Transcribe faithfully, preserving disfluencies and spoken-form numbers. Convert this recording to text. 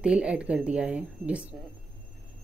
तेल ऐड कर दिया है, जिस।